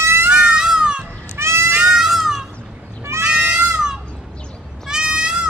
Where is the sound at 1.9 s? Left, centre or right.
Centre.